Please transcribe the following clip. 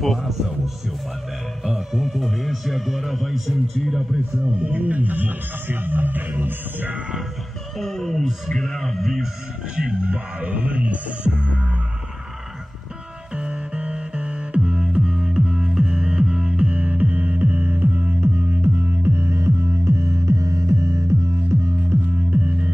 Faça o seu mané. A concorrência agora vai sentir a pressão. Ou você dança, ou os graves te balançam.